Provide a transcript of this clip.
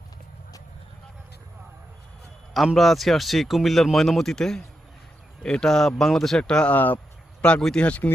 আমরা আজকে আসছি কুমিল্লার ময়নামতিতে। এটা বাংলাদেশের একটা প্রাগৈতিহাসিক।